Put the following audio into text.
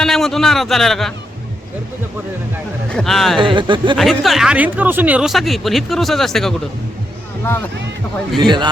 नाही म्हणतो, नाराज झालेला का? हा. आणि इतकं, अरे इतकं रुसून नाही, रुसा की, पण इतकं रुसाच असते का कुठं?